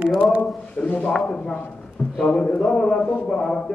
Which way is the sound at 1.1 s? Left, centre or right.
Centre.